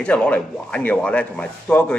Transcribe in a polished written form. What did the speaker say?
你真係攞嚟玩嘅話咧，同埋多一句。